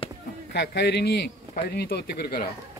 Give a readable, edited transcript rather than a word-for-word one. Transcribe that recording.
帰りに通ってくるから。